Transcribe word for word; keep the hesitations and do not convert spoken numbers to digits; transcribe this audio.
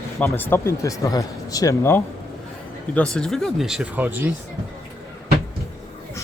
Mamy stopień, to jest trochę ciemno i dosyć wygodnie się wchodzi.